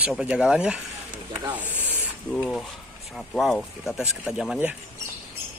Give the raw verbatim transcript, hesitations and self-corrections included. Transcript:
Coba jagalan ya. Jagal. Duh, sangat wow. Kita tes ketajaman ya.